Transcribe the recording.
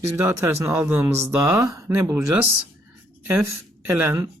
Biz bir daha tersini aldığımızda ne bulacağız? F ln